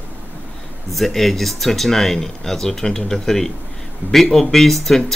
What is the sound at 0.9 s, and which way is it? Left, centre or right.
Speech, centre.